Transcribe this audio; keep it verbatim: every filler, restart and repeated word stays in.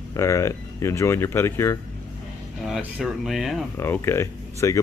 All right. You enjoying your pedicure? I certainly am. Okay. Say goodbye.